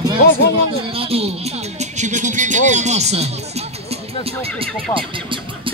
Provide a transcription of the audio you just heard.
Și pentru prietenia noastră.